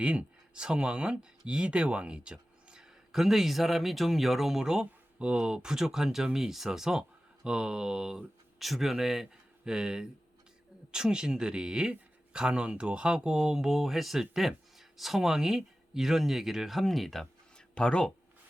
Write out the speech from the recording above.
성왕은 2대 왕이죠. 그런데 이 사람이 좀 여러모로 부족한 점이 있어서 주변에 충신들이 간언도 하고 뭐 했을 때 성왕이 이런 얘기를 합니다. 바로.